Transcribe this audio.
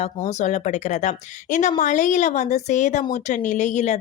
சொல்லப்படுகிறது. இந்த மழையில வந்து சேதமுற்ற நிலையில